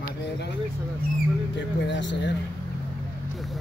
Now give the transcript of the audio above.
Madera, ¿qué puede hacer?